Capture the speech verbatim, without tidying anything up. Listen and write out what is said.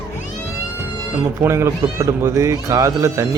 நம்ம பூனைங்களை குளிப்பாட்டும் போது காதில் தண்ணி.